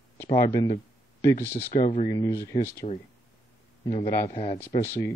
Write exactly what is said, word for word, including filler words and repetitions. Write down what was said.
It's probably been the biggest discovery in music history, you know, that I've had, especially.